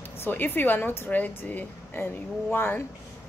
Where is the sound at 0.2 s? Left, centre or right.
Left.